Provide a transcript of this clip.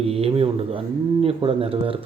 ఏమీ ఉండదు, అన్నీ కూడా నెరవేరుతాయి.